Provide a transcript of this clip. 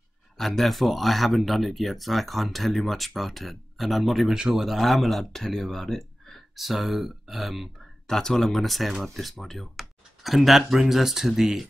And therefore I haven't done it yet, so I can't tell you much about it. And I'm not even sure whether I am allowed to tell you about it. So that's all I'm going to say about this module. And that brings us to the